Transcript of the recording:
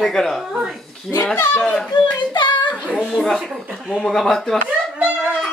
から来ました。ももが待ってます。